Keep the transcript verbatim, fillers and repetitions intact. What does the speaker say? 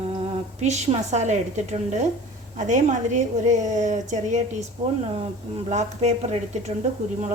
Fish masala എടുത്തിട്ടുണ്ട്. അതേമാതിരി ഒരു ചെറിയ teaspoon black pepper എടുത്തിട്ടുണ്ട്, കുരുമുളക്.